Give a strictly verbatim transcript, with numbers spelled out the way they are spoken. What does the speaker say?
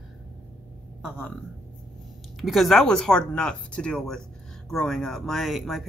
Um, because that was hard enough to deal with growing up. My, my